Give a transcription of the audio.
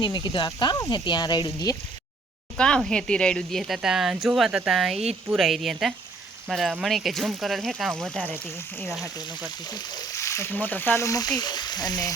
મેં કીધું આ કાં હે ત્યાં રાયડું દે, કાં હે તે રાયડું દે. તા જોવા તા એ જ પુરાઈ રહ્યા હતા. મારા મણે કે ઝૂમ કરેલ હે કાં વધારે હતી એવા હાટું કરતી હતી. પછી મોટર ચાલુ મૂકી અને.